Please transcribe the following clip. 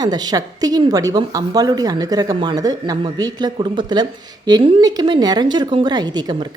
அந்த சக்தியின் வடிவம் அம்பாளுடைய அனுகிரகமானது நம்ம வீட்டில் குடும்பத்தில் என்றைக்குமே நிறைஞ்சிருக்குங்கிற ஐதீகம் இருக்குது.